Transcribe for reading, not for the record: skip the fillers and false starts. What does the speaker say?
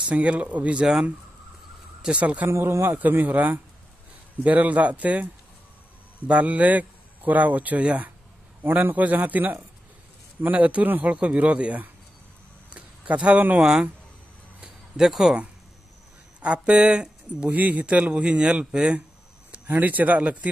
ᱥᱮᱸᱜᱮᱞ ᱚᱵᱷᱤᱡᱟᱱ ᱪᱮ ᱥᱟᱞᱠᱷᱟᱱ ᱢᱩᱨᱢᱩᱣᱟᱜ ᱠᱟᱹᱢᱤ ᱦᱚᱨᱟ ᱵᱮᱨᱮᱞ ᱫᱟᱜ ᱛᱮ ᱵᱟᱞᱮ ᱠᱚᱨᱟᱣ ᱦᱚᱪᱚᱭᱟ᱾ ᱚᱸᱰᱮᱱ ᱠᱚ ᱡᱟᱦᱟᱸ ᱛᱤᱱᱟᱹᱜ ᱢᱟᱱᱮ ᱟᱹᱛᱩ ᱨᱮᱱ ᱦᱚᱲ ᱠᱚ ᱵᱤᱨᱳᱫᱷᱮᱜᱼᱟ᱾ ᱠᱟᱛᱷᱟ ᱫᱚ ᱱᱚᱣᱟ, ᱫᱮᱠᱷᱚ, ᱟᱯᱮ ᱵᱩᱦᱤ ᱦᱤᱛᱟᱹᱞ ᱵᱩᱦᱤ ᱧᱮᱞ ᱯᱮ, ᱦᱟᱺᱰᱤ ᱪᱮᱫᱟᱜ ᱞᱟᱹᱠᱛᱤ᱾